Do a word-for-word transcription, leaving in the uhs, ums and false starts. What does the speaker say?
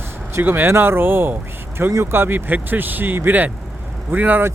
지금 엔화로 경유값이 백칠십일 엔, 우리나라.